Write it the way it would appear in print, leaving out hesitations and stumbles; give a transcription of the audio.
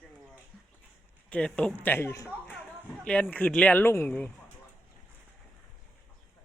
แกตกใจ แล่นขึ้นแล่นลงอยู่